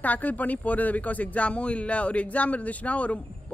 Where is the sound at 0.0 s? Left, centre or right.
Left.